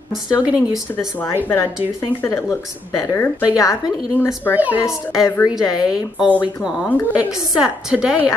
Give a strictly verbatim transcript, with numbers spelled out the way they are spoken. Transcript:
I'm still getting used to this light, but I do think that it looks better. But yeah, I've been eating this breakfast every day all week long, except today.